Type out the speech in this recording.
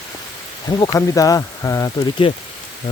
행복합니다. 또 이렇게.